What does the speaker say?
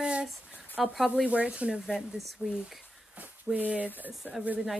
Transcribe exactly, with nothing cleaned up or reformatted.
I'll probably wear it to an event this week with a really nice